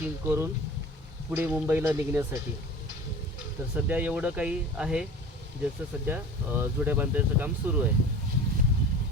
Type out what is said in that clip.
करून पुढे मुंबईला निघण्यासाठी. तर सध्या एवढं काही आहे ज्याचं सध्या जुड्या बांधायचं काम सुरू आहे.